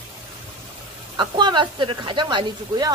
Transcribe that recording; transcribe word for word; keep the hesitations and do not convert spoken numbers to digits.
아쿠아마스터를 가장 많이 주고요.